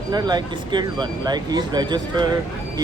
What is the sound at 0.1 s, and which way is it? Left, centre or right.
Speech, centre.